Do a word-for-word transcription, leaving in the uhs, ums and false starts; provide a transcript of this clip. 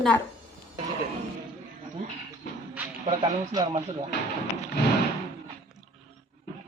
ఇక్కడ కళ్ళు మూస్తున్నారు మనుషులు.